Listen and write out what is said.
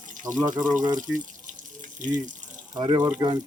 కమలాకర్రావు గారికి, ఈ కార్యవర్గానికి.